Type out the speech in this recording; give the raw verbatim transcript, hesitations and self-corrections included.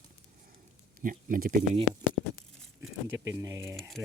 เนี่ยมันจะเป็นอย่างนี้ครับ มันจะเป็นใน